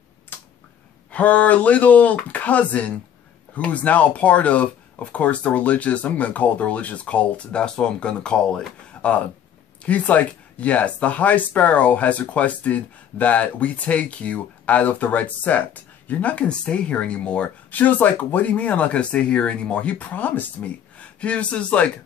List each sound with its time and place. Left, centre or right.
0.3 s a sound: left
1.1 s speech: left
9.8 s speech: left
17.6 s speech: left